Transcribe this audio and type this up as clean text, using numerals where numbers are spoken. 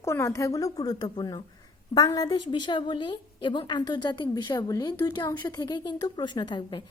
কোন অধ্যায়গুলো গুরুত্বপূর্ণ? বাংলাদেশ বিষয়াবলী এবং আন্তর্জাতিক বিষয়াবলী দুইটি অংশ থেকে কিন্তু প্রশ্ন থাকবে।